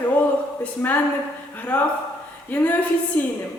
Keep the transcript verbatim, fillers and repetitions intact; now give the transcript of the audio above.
Археолог, письменник, граф, є неофіційним.